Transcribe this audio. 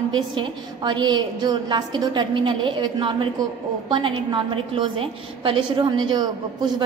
Based है और ये जो लास्ट के दो टर्मिनल है, एक नॉर्मल को ओपन एंड एक नॉर्मली क्लोज है। पहले शुरू हमने जो पुश।